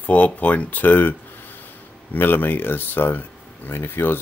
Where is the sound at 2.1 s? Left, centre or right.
Left.